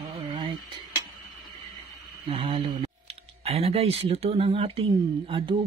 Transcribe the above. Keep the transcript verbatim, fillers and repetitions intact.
Alright. Nahalo na. Ayan na guys, luto ng ating adobo.